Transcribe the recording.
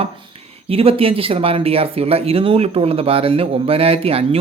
25% DRC ഉള്ള 200 litre കൊള്ളുന്ന ബാരലിന് 9,500.